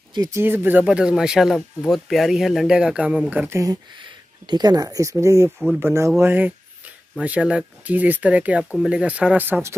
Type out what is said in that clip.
ये चीज़ ज़बरदस्त माशाल्लाह बहुत प्यारी है। लंडे का काम हम करते हैं, ठीक है ना। इसमें ये फूल बना हुआ है माशाल्लाह। चीज़ इस तरह के आपको मिलेगा, सारा साफ।